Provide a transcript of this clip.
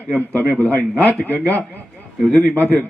એમ તમે બધા નાચ ગંગા જેની માથે.